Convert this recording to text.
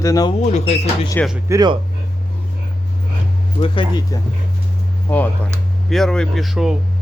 На волю, хай собі чешуть. Вперед! Выходите. Вот так. Первый пішов.